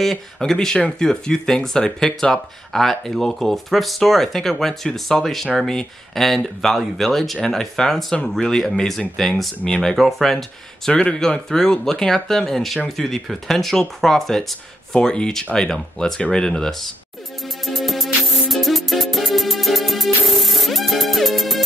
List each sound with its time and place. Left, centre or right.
0.0 s speech: centre
9.7 s speech: centre
9.9 s speech: centre
10.9 s speech: left
17.6 s music: centre